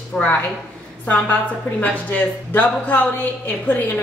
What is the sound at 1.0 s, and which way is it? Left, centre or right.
A woman's voice, left.